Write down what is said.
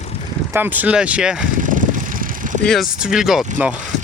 Tam przy lesie jest wilgotno.